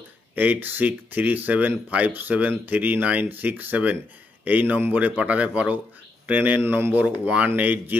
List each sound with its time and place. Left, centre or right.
0.4 s speech: right